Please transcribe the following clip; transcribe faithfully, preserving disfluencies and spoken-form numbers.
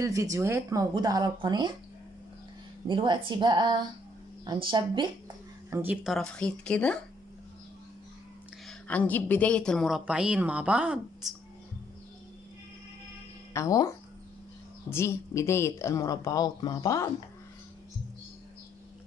الفيديوهات موجودة على القناة. دلوقتي بقى هنشبك، هنجيب طرف خيط كده، هنجيب بداية المربعين مع بعض اهو، دي بداية المربعات مع بعض.